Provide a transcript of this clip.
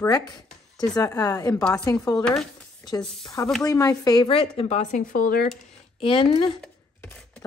Brick embossing folder, which is probably my favorite embossing folder in the